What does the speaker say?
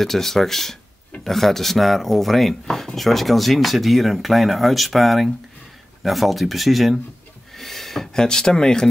Zitten straks, daar gaat de snaar overheen. Zoals je kan zien zit hier een kleine uitsparing. Daar valt hij precies in. Het stemmechanisme.